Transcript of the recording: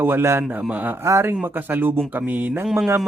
Kawalan na maaaring makasalubong kami ng mga